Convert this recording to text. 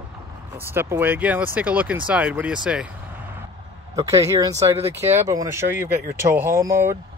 We'll step away again. Let's take a look inside. What do you say? Okay, here inside of the cab, I want to show you, you've got your tow haul mode.